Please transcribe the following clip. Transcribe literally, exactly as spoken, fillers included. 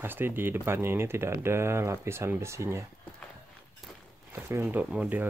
Pasti di depannya ini tidak ada lapisan besinya. Tapi untuk model